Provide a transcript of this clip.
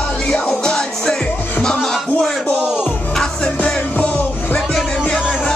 Y ahogarse, mamá huevo, hacen dembow, le tiene miedo.